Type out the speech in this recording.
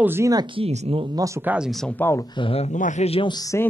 Usina aqui, no nosso caso, em São Paulo, numa região